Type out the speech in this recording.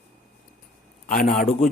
ఆయన అడుగు.